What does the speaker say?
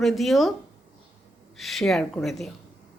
দিও, শেয়ার করে দিও।